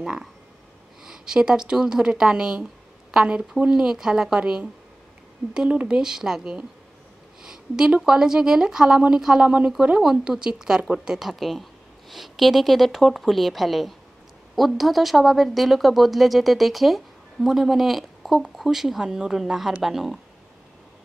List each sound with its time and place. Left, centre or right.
1.0 s speech: centre